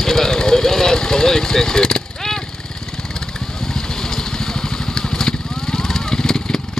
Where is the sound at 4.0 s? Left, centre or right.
Centre.